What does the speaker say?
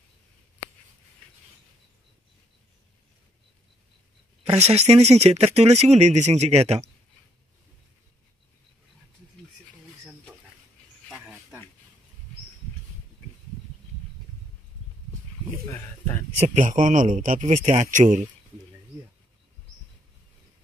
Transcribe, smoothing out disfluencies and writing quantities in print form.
Prasastine sing jek tertulis iku ndi sing jek ketok? Tulisan tok kan. Pahatan. Ini pahatan. Sebelah kono lho, tapi wis diajur. Iya.